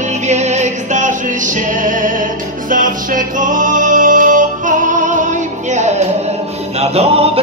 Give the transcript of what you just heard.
Cokolwiek zdarzy się, zawsze kochaj mnie na dobre.